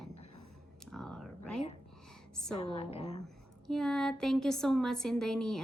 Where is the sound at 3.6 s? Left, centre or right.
Centre.